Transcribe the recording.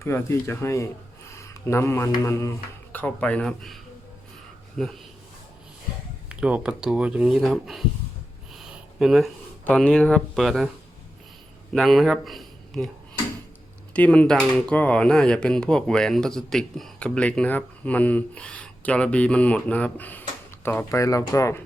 เพื่อที่จะให้ น้ำมันมันเข้าไปนะครับ นะ โยกประตูอย่างนี้นะครับ เห็นไหมตอนนี้นะครับ เปิดนะ ดังไหมครับนี่ ที่มันดังก็น่าจะเป็นพวกแหวนพลาสติกกับเหล็กนะครับ มัน จระบีมันหมดนะครับ ต่อไปเราก็